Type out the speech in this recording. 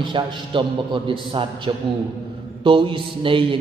Jingshah shitom bakordit sat jong u. To isynei ïa